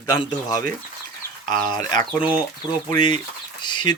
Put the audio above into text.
দুর্দান্তভাবে। আর এখনও পুরোপুরি শীত।